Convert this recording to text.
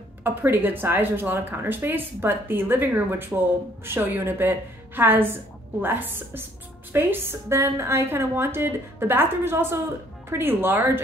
A pretty good size, there's a lot of counter space, but the living room, which we'll show you in a bit, has less space than I kind of wanted. The bathroom is also pretty large.